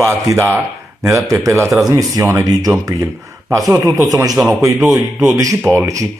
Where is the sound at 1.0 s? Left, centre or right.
Right.